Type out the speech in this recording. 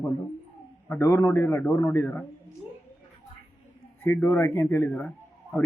ಬಂದು ಆ ಡೋರ್ ನೋಡಿದ್ರಲ್ಲ, ಡೋರ್ ನೋಡಿದಾರ? ಸೀಟ್ ಡೋರ್ ಹಾಕಿ ಅಂತ ಹೇಳಿದಾರ ಅವ್ರು.